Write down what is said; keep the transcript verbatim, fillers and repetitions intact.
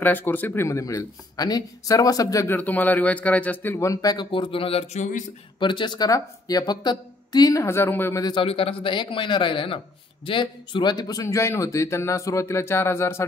Crash कोर्सही फ्रीमध्ये मिळेल. आणि सर्व सब्जेक्ट जर तुम्हाला रिवाईज करायचे असतील, one pack course दोन हजार चोवीस परचेस करा. या फक्त तीन हजार रुपयामध्ये चालू आहे, कारण सध्या एक महिना राहिला आहे ना. जे सुरुवातीपासून जॉईन होते त्यांना सुरुवातीला चार हजार.